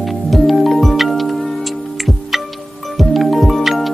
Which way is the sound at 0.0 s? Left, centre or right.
Centre.